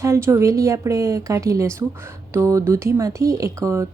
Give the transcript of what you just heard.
છાલ જો વહેલી આપણે કાઢી લેશું તો દૂધીમાંથી એક